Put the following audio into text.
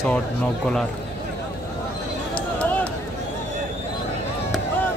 Shot নবগোলার।